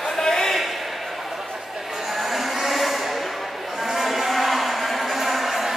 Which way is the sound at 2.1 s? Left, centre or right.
Centre.